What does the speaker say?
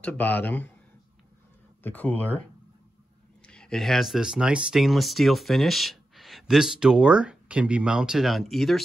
To bottom, the cooler. It has this nice stainless steel finish. This door can be mounted on either